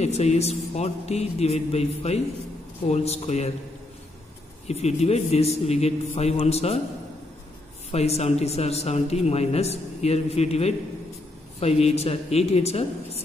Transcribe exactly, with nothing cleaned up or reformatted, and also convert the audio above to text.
X I is forty divided by five whole square. If you divide this, we get five ones are five seventies are seventy minus, here if you divide five eights are eight eights are.